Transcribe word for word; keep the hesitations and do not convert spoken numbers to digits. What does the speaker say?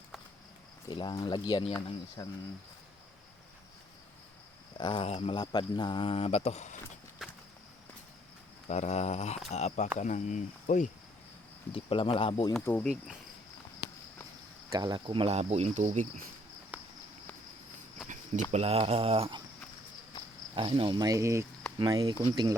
Kailangan lagyan yan ng isang ah, malapad na bato para aapakan ng, uy, hindi pala malabo yung tubig. Kala ko malabo yung tubig. Hindi pala, ano, may may kunting.